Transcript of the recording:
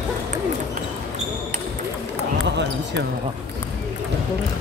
아, 연수야.